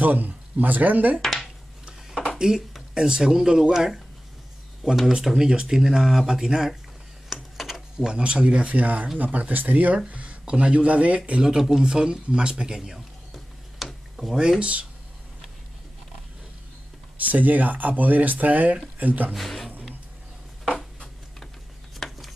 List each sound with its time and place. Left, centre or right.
0.0 s speech: right
1.2 s a sound: centre
2.3 s speech: centre
7.2 s a sound: centre
8.2 s speech: right
10.0 s speech: right
11.4 s speech: centre
13.8 s a sound: centre
14.1 s speech: centre
14.6 s speech: right
17.3 s speech: right
19.3 s speech: centre
22.0 s a sound: centre